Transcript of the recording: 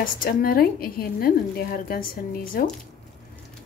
ያስጨመረኝ ይሄንን እንዲህ አድርገን ስንይዘው።